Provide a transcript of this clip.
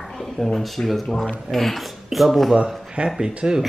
than when she was born. And double the happy too.